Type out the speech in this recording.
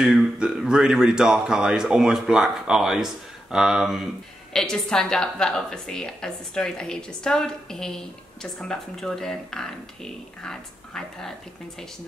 The really, really dark eyes, almost black eyes. It just turned out that obviously, as the story that he just told, he just come back from Jordan and he had hyperpigmentation.